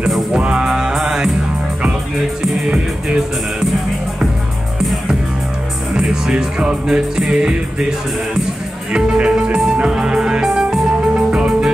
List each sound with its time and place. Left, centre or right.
0.4 s music: right
5.9 s music: centre
8.9 s music: centre